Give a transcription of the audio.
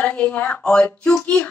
रहे हैं और क्योंकि।